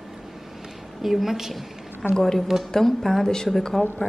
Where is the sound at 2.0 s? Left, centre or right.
Left.